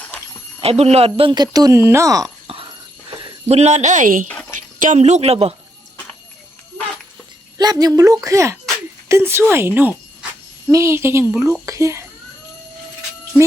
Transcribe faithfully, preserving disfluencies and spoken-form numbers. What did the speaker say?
ไอ้บุญหลอดเบิ่งการ์ตูนเนาะ บุญหลอดเอ้ยจอมลูกแล้วบ่ หลับยังบ่ลุกเคือตื่นสวยเนาะ แม่ก็ยังบ่ลุกเคือ